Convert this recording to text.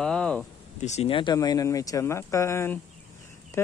Wow, di sini ada mainan meja makan.